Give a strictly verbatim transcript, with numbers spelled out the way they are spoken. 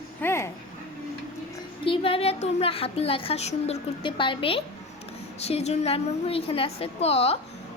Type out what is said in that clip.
হ্যাঁ, কীভাবে তোমরা হাত লেখা সুন্দর করতে পারবে সেজন্য আমি এখানে আছে ক।